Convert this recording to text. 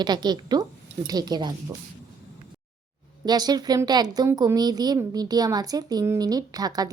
এটাকে একটু ঢেকে রাখবো। গ্যাসের ফ্লেমটা একদম কমিয়ে দিয়ে মিডিয়াম আছে 3 মিনিট ঢাকা।